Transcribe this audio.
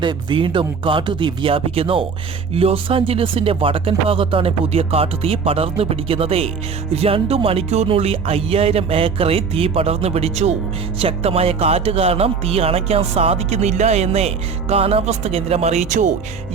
വീണ്ടും കാട്ടുതീ വ്യാപിക്കുന്നു. ലോസ് ആഞ്ചലസിന്റെ വടക്കൻ ഭാഗത്താണ് പുതിയ കാട്ടുതീ പടർന്നു പിടിക്കുന്നത്. 2 മണിക്കൂറിനുള്ളിൽ 5000 ഏക്കറെ തീ പടർന്നു പിടിച്ചു. ശക്തമായ കാറ്റ് കാരണം തീ അണയ്ക്കാൻ സാധിക്കുന്നില്ല എന്ന് കാലാവസ്ഥ കേന്ദ്രം അറിയിച്ചു.